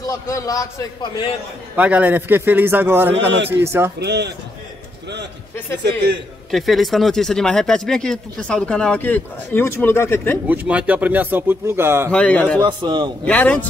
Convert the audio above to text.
Deslocando lá com seu equipamento. Vai, galera, fiquei feliz agora, viu, com a notícia, ó. Frank, PCP. Fiquei feliz com a notícia demais. Repete bem aqui pro pessoal do canal aqui. Em último lugar, o que que tem? O último vai ter a premiação pro último lugar. Não Olha aí, galera. É zoação. Garantido.